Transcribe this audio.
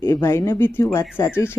એ ભાઈને બી થયું વાત સાચી છે.